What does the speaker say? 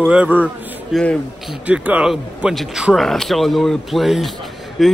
Ever. Yeah, just got a bunch of trash all over the place.